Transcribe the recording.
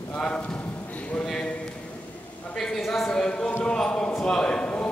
Tak, výborne. A pekne zase len kontrola v tom svale.